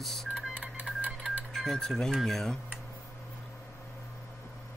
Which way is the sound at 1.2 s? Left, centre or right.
Centre.